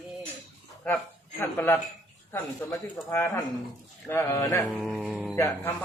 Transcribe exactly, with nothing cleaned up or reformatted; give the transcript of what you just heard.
ครับท่านปลัดท่านสมาชิกสภาท่านเอ่อนะ จะทำ